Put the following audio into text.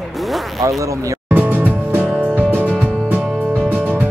Our little mural.